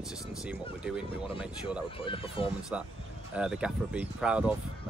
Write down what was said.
Consistency in what we're doing. We want to make sure that we're putting a performance that the gaffer will be proud of.